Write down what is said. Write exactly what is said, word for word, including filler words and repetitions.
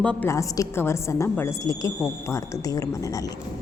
ತುಂಬ ಪ್ಲಾಸ್ಟಿಕ್ ಕವರ್ಸನ್ನು ಬಳಸಲಿಕ್ಕೆ ಹೋಗಬಾರ್ದು ದೇವ್ರ ಮನೆಯಲ್ಲಿ.